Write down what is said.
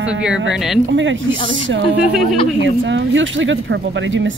Of your Vernon. Oh my god, he's so handsome. He looks really good with the purple, but I do miss